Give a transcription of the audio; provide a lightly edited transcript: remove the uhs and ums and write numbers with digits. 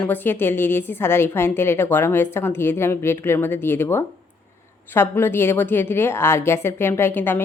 বসিয়ে তেল দিয়ে দিয়েছি, সাদা রিফাইন তেল। এটা গরম হয়ে এসেছে, এখন ধীরে ধীরে আমি ব্রেডগুলোর মধ্যে দিয়ে দেবো। সবগুলো দিয়ে দেবো ধীরে ধীরে। আর গ্যাসের ফ্লেমটাই কিন্তু আমি